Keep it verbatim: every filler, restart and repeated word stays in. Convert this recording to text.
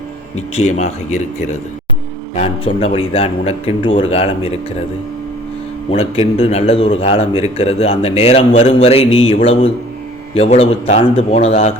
நிச்சயமாக இருக்கிறது. நான் சொன்னபடிதான் உனக்கென்று ஒரு காலம் இருக்கிறது. உனக்கென்று நல்லதொரு காலம் இருக்கிறது. அந்த நேரம் வரும் வரை நீ எவ்வளவு எவ்வளவு தாழ்ந்து போனதாக.